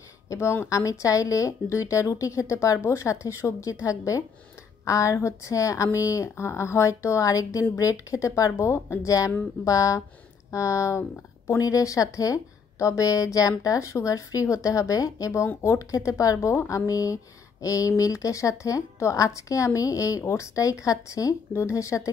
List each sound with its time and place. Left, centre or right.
0.3 s speech: left
9.7 s speech: left
11.6 s speech: left